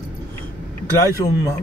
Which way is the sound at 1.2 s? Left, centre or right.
Centre.